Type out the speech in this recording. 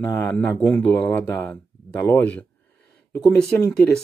Na gôndola lá da loja, eu comecei a me interessar.